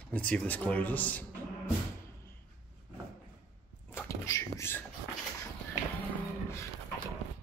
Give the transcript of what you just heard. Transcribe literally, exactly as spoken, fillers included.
Let's see if this closes. Fucking shoes.